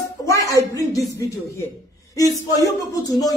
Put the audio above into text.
Why I bring this video here is for you people to know.